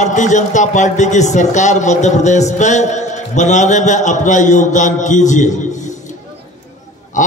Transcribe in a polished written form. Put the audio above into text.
Bharatiya Janata party की सरकार मध्य प्रदेश में बनाने में अपना योगदान कीजिए।